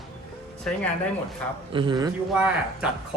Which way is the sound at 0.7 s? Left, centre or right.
Centre.